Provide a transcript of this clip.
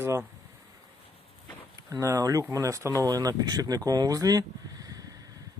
На люк у мене встановлений на підшипниковому вузлі.